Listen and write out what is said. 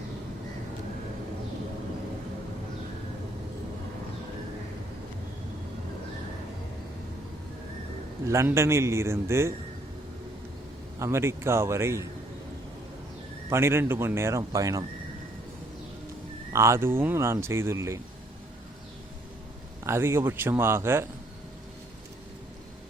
லண்டனில் இருந்து அமெரிக்கா வரை 12 மணி நேரம் பயணம். அதுவும் நான் செய்துள்ளேன். அதிகபட்சமாக.